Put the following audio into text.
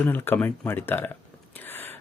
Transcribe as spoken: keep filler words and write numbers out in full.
Comment ಮಾಡಿದ್ದಾರೆ.